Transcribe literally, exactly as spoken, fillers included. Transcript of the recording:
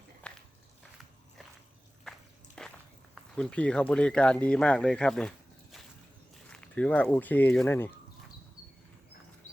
คุณพี่เขาบริการดีมากเลยครับนี่ ถือว่าโอเคอยู่นะนี่